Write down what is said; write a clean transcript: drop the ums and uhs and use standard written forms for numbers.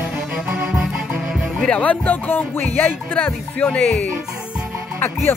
Grabando con Willay Tradiciones. Aquí.